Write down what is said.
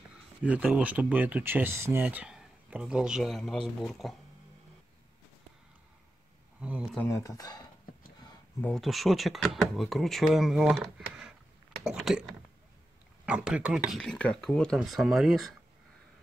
Для того, чтобы эту часть снять, продолжаем разборку. Вот он, этот болтушочек. Выкручиваем его. Ух ты! А прикрутили как. Вот он, саморез.